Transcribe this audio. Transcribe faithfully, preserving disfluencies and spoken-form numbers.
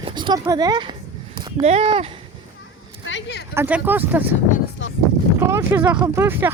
Стоп, а де? Де? А де Костас? Коротше, захопився.